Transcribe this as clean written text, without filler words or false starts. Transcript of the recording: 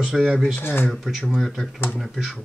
Просто я объясняю, почему я так трудно пишу.